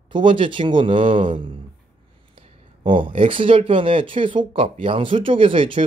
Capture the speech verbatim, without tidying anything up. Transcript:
두 번째 친구는 어, x절편의 최소값, 양수 쪽에서의 최.